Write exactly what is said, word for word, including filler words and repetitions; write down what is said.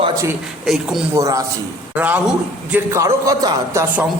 আছে এই কুম্ভ রাশি। রাহুর যে কারকতা তা।